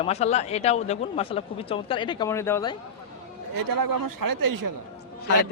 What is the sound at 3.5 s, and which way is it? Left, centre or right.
A man's voice, right.